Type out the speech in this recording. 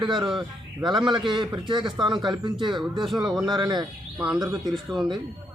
గారు వెలమలకి ప్రత్యేక స్థానం కల్పించే ఉద్దేశంలో ఉన్నారని మా అందరికీ తెలుస్తూ ఉంది.